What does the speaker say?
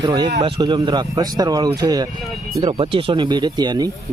મિત્રો, એક બાસ્કો જો મિત્રો, આ કસ્તરવાળું છે મિત્રો, 2500ની બીટ હતી આની.